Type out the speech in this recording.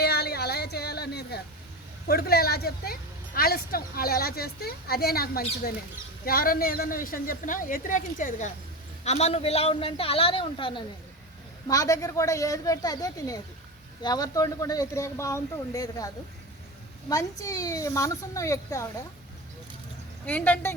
చేయాలి అలాగే చేయాలి అనేది కాదు. కొడుకులు ఎలా చెప్తే వాళ్ళ ఇష్టం, వాళ్ళు ఎలా చేస్తే అదే నాకు మంచిదనేది. ఎవరన్నా ఏదన్నా విషయం చెప్పినా వ్యతిరేకించేది కాదు. అమ్మ నువ్వు ఇలా ఉండంటే అలానే ఉంటాననేది. మా దగ్గర కూడా ఏది పెడితే అదే తినేది. ఎవరితో కూడా వ్యతిరేక భావంతో ఉండేది కాదు. మంచి మనసున్న వ్యక్తి ఆవిడ. ఏంటంటే.